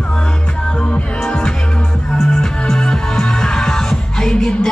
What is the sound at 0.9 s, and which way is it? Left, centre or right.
Music, left.